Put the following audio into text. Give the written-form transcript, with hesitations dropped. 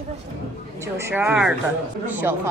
92的小房。